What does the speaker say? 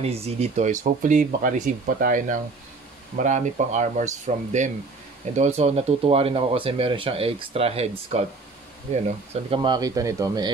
Ni ZD Toys. Hopefully, makareceive pa tayo ng marami pang armors from them. And also, natutuwa rin ako kasi meron siyang extra head sculpt. Ayan, no? Saan ka makakita nito? May